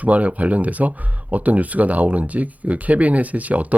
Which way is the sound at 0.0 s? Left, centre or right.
Right.